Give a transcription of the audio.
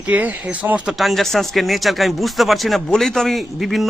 এই সমস্ত ট্রানজাকশনসকে, নেচারকে আমি বুঝতে পারছি না বলেই তো আমি বিভিন্ন।